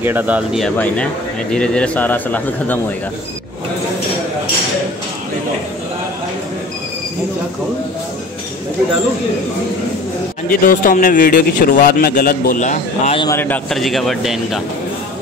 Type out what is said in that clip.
गेड़ा डाल दिया है भाई ने, धीरे धीरे सारा सलाद ख़त्म होएगा। हाँ जी दोस्तों, हमने वीडियो की शुरुआत में गलत बोला, आज हमारे डॉक्टर जी का बर्थडे है इनका।